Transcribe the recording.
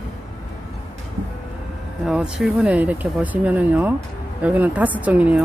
7분에 이렇게 보시면은요, 여기는 5종이네요.